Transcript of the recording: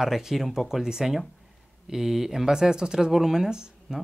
Regir un poco el diseño. Y en base a estos tres volúmenes, ¿no?